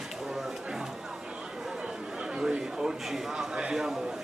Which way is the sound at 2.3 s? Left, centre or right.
Centre.